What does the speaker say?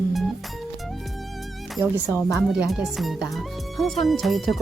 여기서 마무리하겠습니다. 항상 저희.